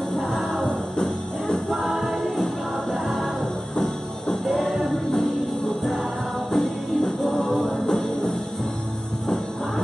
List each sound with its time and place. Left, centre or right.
0.3 s music: centre
0.9 s music: left
1.7 s music: centre
4.5 s music: centre
6.5 s music: centre
7.8 s music: centre